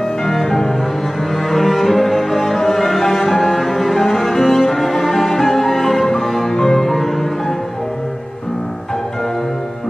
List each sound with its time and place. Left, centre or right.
0.2 s music: centre
1.3 s cello: centre